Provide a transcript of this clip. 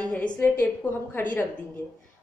है, इसलिए टेप को हम खड़ी रख देंगे।